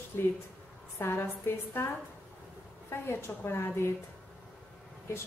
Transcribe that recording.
Száraz tésztát, fehér csokoládét és